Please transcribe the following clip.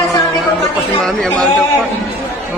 Ando pa si Mami, umando pa.